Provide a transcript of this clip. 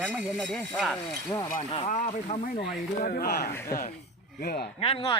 งไม่เห็นแล้วเด้ เออ บ้านพาไปทำให้หน่อยดีว่าที่บ้าน เออ งานงอก